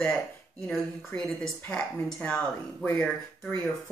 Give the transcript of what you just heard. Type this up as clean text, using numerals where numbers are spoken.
That, you know, you created this pack mentality where 3 or